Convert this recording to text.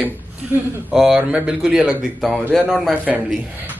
और मैं बिल्कुल ही अलग दिखता हूँ। They are not my family.